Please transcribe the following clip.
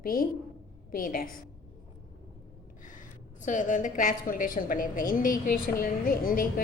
P P dash. So இது வந்து cross multiplication பண்ணியிருக்கேன். இந்த ஈக்குவேஷன்லேருந்து இந்த.